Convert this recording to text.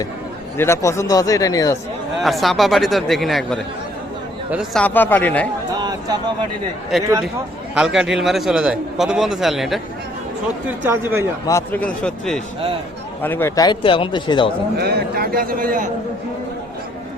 যেটা পছন্দ আছে এটা নিয়ে যাচ্ছে। আর চাপা পাটি তো আর দেখি না একবারে, তাহলে চাপা পাটি নাই। না, চাপা বাটি নেই। একটু হালকা ঢিল মারে চলে যায়। কত পর্যন্ত চাইলেন এটা? 70 চার্জ ভাইয়া। মাত্র কিন্তু 36। হ্যাঁ। মানে ভাই টাইট তো এখন তো সে যাচ্ছে। হ্যাঁ, টাইট আছে ভাইয়া।